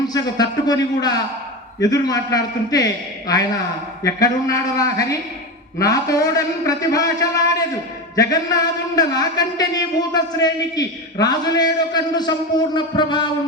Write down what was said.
హింసకు తట్టుకొని కూడా ఎదురు మాట్లాడుతుంటే ఆయన ఎక్కడున్నాడు రా హరి, నాతోడన్ ప్రతిభాషలాడేదు జగన్నాథుండ నాకంటే నీ భూత శ్రేణికి రాజులేడు కండు సంపూర్ణ ప్రభావం.